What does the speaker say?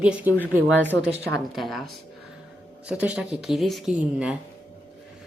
Niebieskie już były, ale są też czarne teraz. Są też takie kiryski i inne.